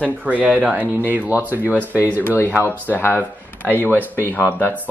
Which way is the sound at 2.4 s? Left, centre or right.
Left.